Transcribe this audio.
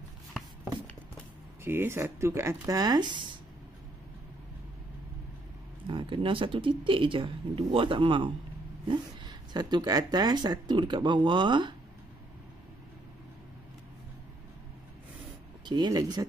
Okey, satu ke atas. Ha, kena satu titik je. Dua tak mau. Ya. Satu ke atas, satu dekat bawah. Okey, lagi satu.